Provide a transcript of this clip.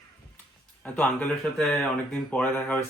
তো আঙ্কেলের সাথে অনেকদিন পরে দেখা হয়েছে।